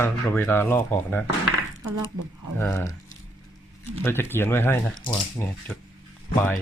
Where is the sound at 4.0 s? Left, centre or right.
Centre.